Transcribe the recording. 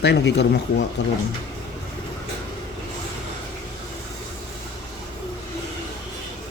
Tayo lagi karon makuha karon.